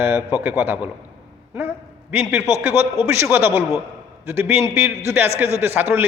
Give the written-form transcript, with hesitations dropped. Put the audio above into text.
পক্ষে কথা বলো না। বিএনপির পক্ষে অবশ্যই কথা বলবো। যদি বিএনপির যদি আজকে যদি ছাত্রলীগ।